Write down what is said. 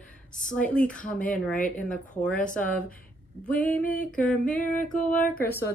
Slightly come in, right, in the chorus of Waymaker, miracle worker. So